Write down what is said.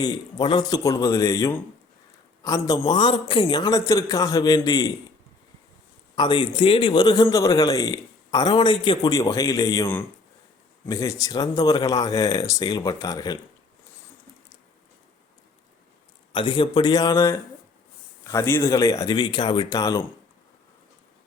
வளர்த்து கொள்வதிலேயும் அந்த மார்க்க ஞானத்திற்காக வேண்டி அதை தேடி வருகின்றவர்களை அரவணைக்கக்கூடிய வகையிலேயும் மிகச் சிறந்தவர்களாக செயல்பட்டார்கள். அதிகப்படியான ஹதீதுகளை அறிவிக்காவிட்டாலும்.